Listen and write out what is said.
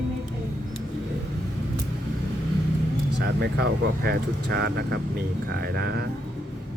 ชาร์จไม่เข้าก็แพ้ชุดชาร์จนะครับ มีขายนะ